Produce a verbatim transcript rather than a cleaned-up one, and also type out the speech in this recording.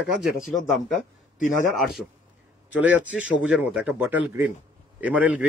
টাকা, যেটা ছিল দামটা তিন হাজার আটশো। চলে যাচ্ছি সবুজের মধ্যে, একটা bottle green, emerald green.